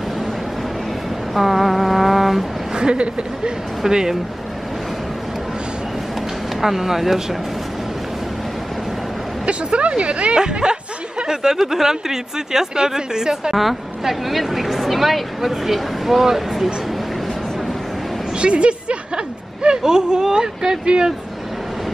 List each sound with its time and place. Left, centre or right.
1.3 s vehicle: centre
2.7 s speech: right
6.6 s speech: centre
9.5 s speech: right
10.3 s snicker: right
11.6 s speech: centre
13.6 s speech: centre
18.4 s a sound: right
19.1 s speech: right